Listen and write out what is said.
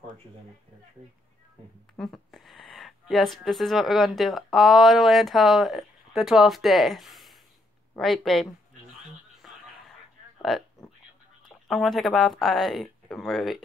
Partridge in a pear tree. Yes, this is what we're going to do all the way until the 12th day. Right, babe? But I'm going to take a bath. I am really